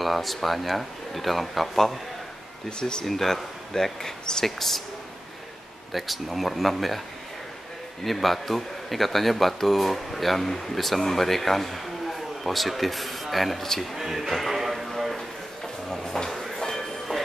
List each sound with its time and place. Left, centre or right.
0.0 s speech: centre
2.8 s speech: left
3.1 s speech: centre
5.9 s speech: centre
8.0 s speech: centre
15.9 s a sound: left